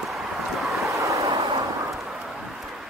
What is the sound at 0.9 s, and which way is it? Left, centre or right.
Vehicle, right.